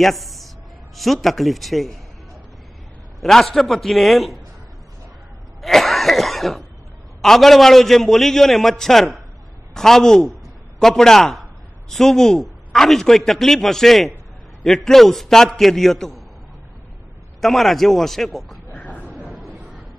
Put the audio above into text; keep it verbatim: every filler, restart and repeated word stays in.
Yes, શું તકલીફ છે? રાષ્ટ્રપતિને આગળવાળો જેમ બોલી ગયો ને, મચ્છર, ખાવું, કપડાં, સૂવું, આવી જ કોઈ તકલીફ હશે. એટલો ઉસ્તાદ કેદી હતો. તમારા જેવો હશે કોક.